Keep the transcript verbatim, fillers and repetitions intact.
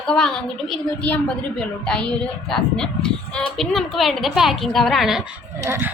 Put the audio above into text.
ഒക്കെ വാങ്ങാൻ കിട്ടും. ഇരുന്നൂറ്റി അമ്പത് രൂപയുള്ളൂ കേട്ടോ ഈ ഒരു ത്രാസിന്. പിന്നെ നമുക്ക് വേണ്ടത് പാക്കിംഗ് കവറാണ്.